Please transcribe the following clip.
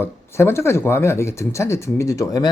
세 번째까지 구하면 이게 등차인지 등비인지 좀 애매한.